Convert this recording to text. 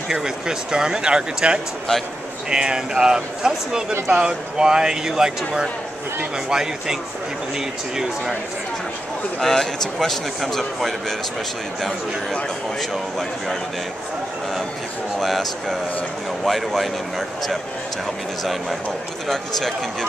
Here with Chris Dohrmann, architect. Hi. And tell us a little bit about why you like to work with people and why you think people need to use an architect. It's a question that comes up quite a bit, especially down here at the home show like we are today. People will ask, why do I need an architect to help me design my home? With an architect can give